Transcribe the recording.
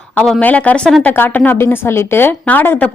அவன் மேல கரிசனத்தை காட்டணும் அப்படின்னு சொல்லிட்டு நாடகத்தை.